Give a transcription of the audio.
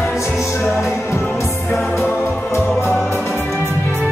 Cisza i pustka dookoła.